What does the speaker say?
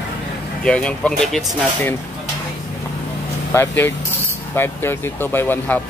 Yan yung pang rivets natin. 532 by 1/2.